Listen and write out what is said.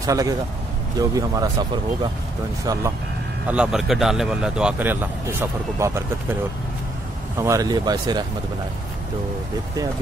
अच्छा लगेगा जो भी हमारा सफ़र होगा। तो इंशाअल्लाह अल्लाह बरकत डालने वाला है, दुआ करे अल्लाह इस सफ़र को बाबरकत करे और हमारे लिए बाइस रहमत बनाए। तो देखते हैं अभी।